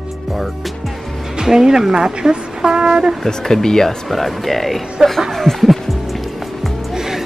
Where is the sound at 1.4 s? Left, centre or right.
Centre.